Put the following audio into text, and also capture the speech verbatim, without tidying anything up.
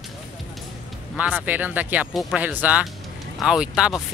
Maravilha. Esperando daqui a pouco para realizar a oitava